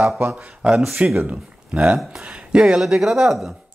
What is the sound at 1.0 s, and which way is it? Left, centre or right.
Speech, right.